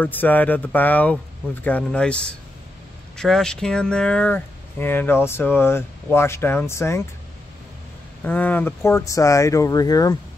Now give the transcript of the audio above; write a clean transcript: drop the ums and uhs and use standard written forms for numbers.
Side of the bow, we've got a nice trash can there and also a wash down sink. And on the port side over here,